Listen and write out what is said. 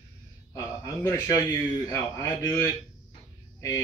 I'm going to show you how I do it.